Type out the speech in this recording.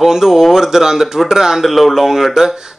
இப்போ வந்து ஒவ்வொருத்தர் அந்த ட்விட்டர் ஹேண்டில் உள்ளவங்ககிட்ட.